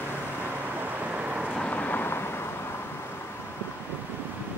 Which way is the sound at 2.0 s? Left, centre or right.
Left.